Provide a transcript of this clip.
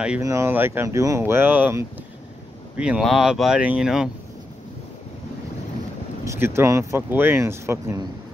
Even though, like, I'm doing well, I'm being law-abiding, you know. Just get thrown the fuck away in this fucking